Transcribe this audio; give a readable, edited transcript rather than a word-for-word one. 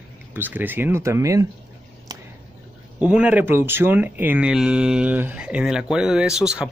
Pues creciendo también. Hubo una reproducción en el acuario de esos.